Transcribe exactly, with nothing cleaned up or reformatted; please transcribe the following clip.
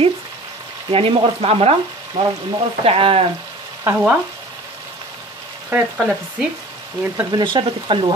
يعني مغرف معمره، مغرف تاع قهوة، خليها تقلى في الزيت، يعني نطلق بنا شابه كي تقلوها.